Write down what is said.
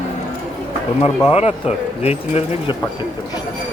Bunlar baharat da zeytinleri ne güzel paketlemişler.